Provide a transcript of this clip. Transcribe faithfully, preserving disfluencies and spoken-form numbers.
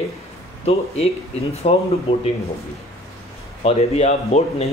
तो एक informed voting होगी और यदि आप वोट नहीं।